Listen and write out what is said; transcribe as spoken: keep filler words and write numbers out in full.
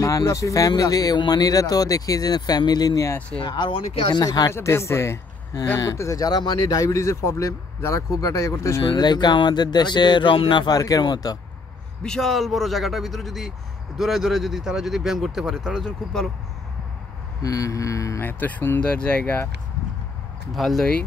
মানুষ ফ্যামিলি, ওমানিরা তো দেখি যে ফ্যামিলি নিয়ে আসে। আর অনেকে এখানে হাঁটতেছে, ব্যায়াম করতেছে, যারা মানে ডায়াবেটিসের প্রবলেম, যারা খুব একটা ইয়ে করতে, লাইক আমাদের দেশে রমনা পার্কের মতো। বিশাল বড় জায়গাটার ভিতরে যদি দৌড়ায় দৌড়ায় যদি তারা যদি ব্যায়াম করতে পারে, তাহলে জন্য খুব ভালো। হুম হুম এত সুন্দর জায়গা, ভালোই।